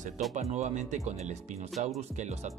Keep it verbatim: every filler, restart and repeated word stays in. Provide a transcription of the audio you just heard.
Se topa nuevamente con el Spinosaurus, que los ataca.